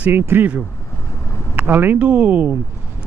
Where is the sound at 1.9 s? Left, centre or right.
Right.